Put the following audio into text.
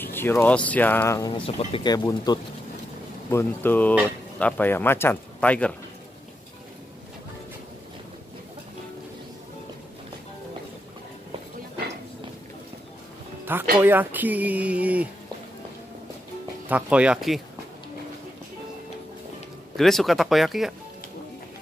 Churros yang seperti kayak buntut apa ya, macan, tiger. Takoyaki. Takoyaki. Grace suka takoyaki ya?